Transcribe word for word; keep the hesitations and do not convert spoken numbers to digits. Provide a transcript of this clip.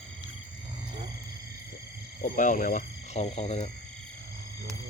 ออกไปออกไหนวะคลองคลองตรงเนี้ย